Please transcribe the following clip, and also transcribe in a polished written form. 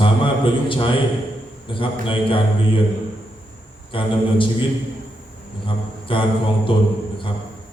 ามารถประยุกต์ใช้นะครับในการเรียน การดำเนินชีวิต นะครับ การครองตนนะครับ